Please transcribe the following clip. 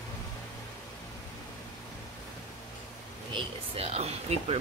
Okay, so paper.